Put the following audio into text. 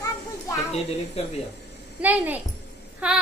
ये डिलीट कर दिया? नहीं नहीं, हाँ।